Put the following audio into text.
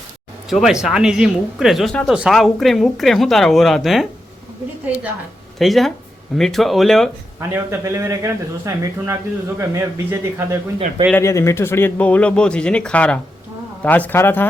જો ભાઈ, સાની જીમ ઉકરે જોશ ના તો સા ઉકરે એમ ઉકરે. હું તારા ઓરા હે? થઈ જાય. થઈ જાય મીઠું. ઓલે આની વખતે પેલે મેરે કરે ને તો જોશના મીઠું નાખી દીધું. જો કે મેં બીજે દી ખાધા કોઈ પૈડા રહ્યા, મીઠું સળીએ બહુ ઓલો બહુ થઈ જાય ને ખારા. તો આજ ખારા થાય.